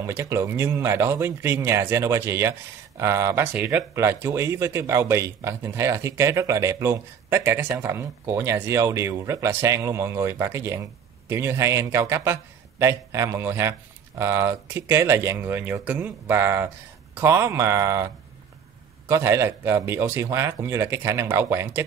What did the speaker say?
Về chất lượng, nhưng mà đối với riêng nhà Zenapaji á, bác sĩ rất là chú ý với cái bao bì. Bạn nhìn thấy là thiết kế rất là đẹp luôn. Tất cả các sản phẩm của nhà Gio đều rất là sang luôn mọi người, và cái dạng kiểu như high end cao cấp á. Đây ha mọi người ha, thiết kế là dạng nhựa cứng và khó mà có thể là bị oxy hóa, cũng như là cái khả năng bảo quản chất.